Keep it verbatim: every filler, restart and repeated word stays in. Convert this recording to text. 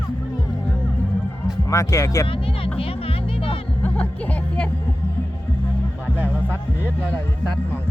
มาแก่เคล็ด โอเค บาทแรกเราซัดพีดแล้วเราซัดหมอง